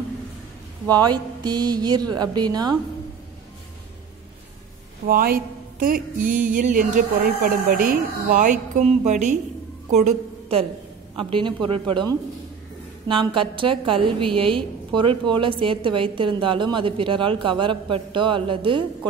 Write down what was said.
வாய்த்தீயிர் அப்படின்னா வாய்த்து ஈயில் என்று பொருள்படும்படி வாய்க்கும்படி கொடுத்தல் அப்படின்னு பொருள்படும். நாம் கற்ற கல்வியை பொருள் போல சேர்த்து வைத்திருந்தாலும் அது பிறரால் கவரப்பட்டோ அல்லது.